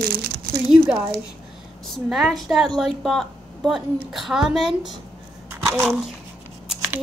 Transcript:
For you guys, smash that like button, comment, and.